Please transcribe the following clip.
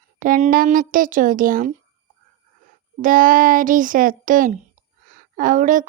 രണ്ടാമത്തെ ചോദ്യം, ദാരിസത്തുൻ. അവിടെ.